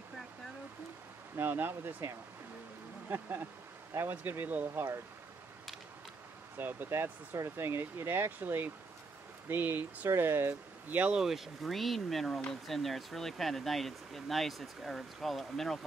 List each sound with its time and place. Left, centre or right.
1.3 s speech: right
3.1 s speech: right
4.7 s speech: right
6.5 s speech: right
10.9 s speech: right
11.1 s speech: centre